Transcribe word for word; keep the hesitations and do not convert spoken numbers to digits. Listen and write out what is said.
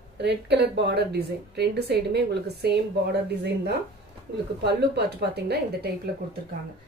Red colour border design. ரெண்டு சைடுமே உங்களுக்கு same border design தான். உங்களுக்கு பல்லு பார்ட் பார்த்தீங்கன்னா இந்த டைப்ல கொடுத்துருக்காங்க.